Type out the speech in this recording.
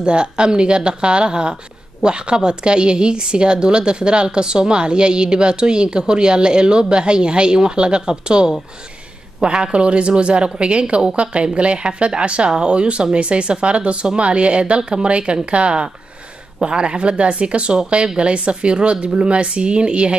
Amniga, dhaqaalaha, waxqabadka iyo hiigsiga dowladda federaalka Soomaaliya iyo dhibaatooyinka horyaala ee loo baahan yahay in wax laga qabto. Waxaa kaloo ra-iisul wasaare ku-xigeenka uu ka qayb galay xaflad casho ah oo ay u sameysay safaaradda Soomaaliya ee dalka Mareykanka, waxaana xafladaasi kasoo qeyb galay safiiro, diblomaasiyiin iyo.